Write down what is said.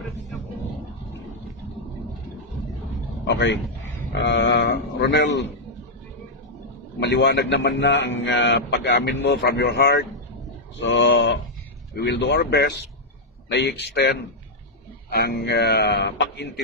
Okay. Ronel, maliwanag naman na ang pag-amin mo from your heart. So, we will do our best na i-extend ang pag-intindi.